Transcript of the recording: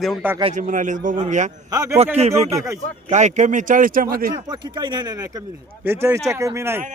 देऊन टाकायचे म्हणाले, बघून घ्या. पक्की बिक्की. काय कमी 40च्या मध्ये? पक्की काही नाही, नाही, नाही, कमी नाही. 42च्या कमी नाही.